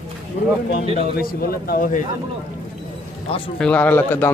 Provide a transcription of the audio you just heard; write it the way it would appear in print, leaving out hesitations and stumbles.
কমটাও বেশি বলে তাও হয়ে যাবে। এগুলো 2.5 লাখ দাম।